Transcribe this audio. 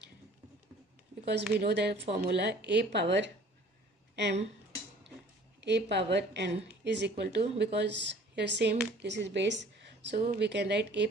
Because we know the formula a power m a power n is equal to, because here same, this is base, so we can write a.